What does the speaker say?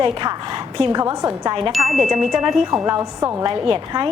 เลยค่ะ พิมพ์คำว่าสนใจนะคะ เดี๋ยวจะมีเจ้าหน้าที่ของเราส่งรายละเอียดให้